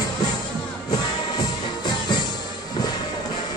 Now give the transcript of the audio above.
(no speech)